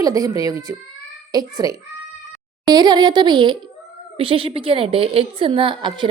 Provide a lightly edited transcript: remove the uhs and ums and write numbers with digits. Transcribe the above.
അദ്ദേഹം പ്രയോഗിച്ചു. X-ray. പേരറിയാത്തവയെ വിശേഷിപ്പിക്കാനായിട്ട് X എന്ന അക്ഷരം.